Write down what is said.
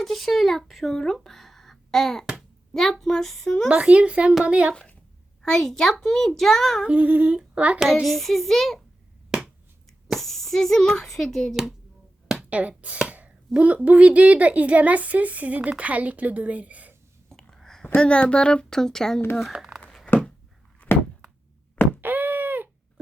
Şöyle yapıyorum. Yapmazsınız. Bakayım, sen bana yap. Hayır, yapmayacağım. Bak hadi. Sizi mahvederim. Evet. Bu videoyu da izlemezseniz sizi de terlikle döveriz. أنا ضربتم كأنه.